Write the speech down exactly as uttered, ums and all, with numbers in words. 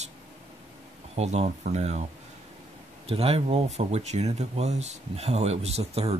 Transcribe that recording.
Hold on for now. Did I roll for which unit it was? No, it was the third.